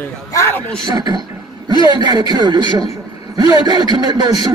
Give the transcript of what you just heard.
You don't got to kill yourself. You don't got to commit no suicide.